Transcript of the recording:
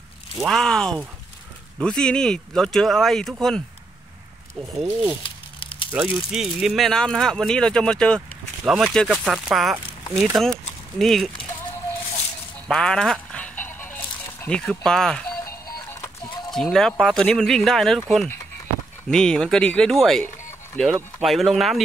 ว้าว ดูสินี่เราเจออะไรทุกคน โอ้โห เราอยู่ที่ริมแม่น้ำนะฮะวันนี้เรามาเจอกับสัตว์ป่ามีทั้งนี่ ปลานะฮะ นี่คือปลา จริงแล้วปลาตัวนี้มันวิ่งได้นะทุกคน นี่มันกระดิกได้ด้วยเดี๋ยวเราปล่อยมันลงน้ำดี